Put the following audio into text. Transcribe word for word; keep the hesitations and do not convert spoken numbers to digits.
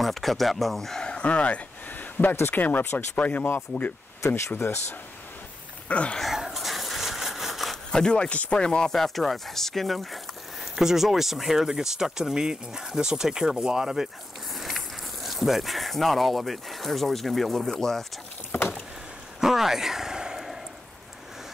Have to cut that bone. All right, back this camera up so I can spray him off and we'll get finished with this. I do like to spray them off after I've skinned them, because there's always some hair that gets stuck to the meat, and this will take care of a lot of it, but not all of it. There's always gonna be a little bit left. All right.